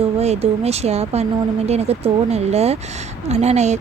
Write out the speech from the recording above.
எதுவுமே ஷேர் பண்ணணுமென்று எனக்கு தோணலை. ஆனால் நான்.